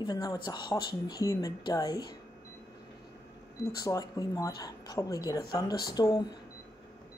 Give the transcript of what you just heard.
Even though it's a hot and humid day, looks like we might probably get a thunderstorm.